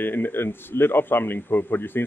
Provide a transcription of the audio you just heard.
En lidt opsamling på de seneste.